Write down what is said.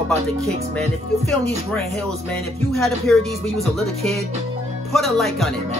About the kicks, man. If you film these Grant Hills, man, if you had a pair of these when you was a little kid, put a like on it, man.